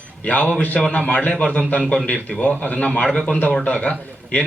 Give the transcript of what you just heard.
ಯಾವ ವಿಷಯವನ್ನ ಮಾಡಲೇಬಾರ್ದು ಅಂತ ಅನ್ಕೊಂಡಿರ್ತೀವೋ ಅದನ್ನ ಮಾಡಬೇಕು ಅಂತ ಹೊರಟಾಗ.